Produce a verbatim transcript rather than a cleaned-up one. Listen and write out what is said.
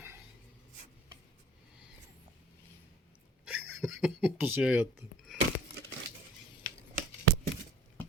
Pusuya yattı.